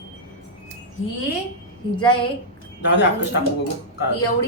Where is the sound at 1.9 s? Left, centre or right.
Centre.